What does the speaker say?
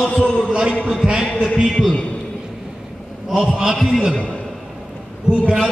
Also would like to thank the people of Attingal who gathered.